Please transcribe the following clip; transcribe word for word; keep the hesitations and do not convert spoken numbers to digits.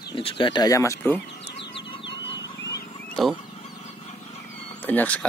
Ini juga ada ayam Mas Bro. Tuh. Banyak sekali.